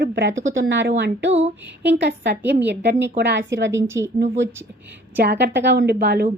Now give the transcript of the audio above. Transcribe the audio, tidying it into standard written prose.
బ్రతుకుతున్నారు అంటూ ఇంకా సత్యం ఇద్దరిని కూడా ఆశీర్వదించి, నువ్వు జాగ్రత్తగా ఉండి బాలు.